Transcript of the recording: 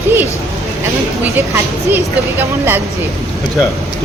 এখন তুই যে খাচ্ছিস, তোকে কেমন লাগছে? আচ্ছা।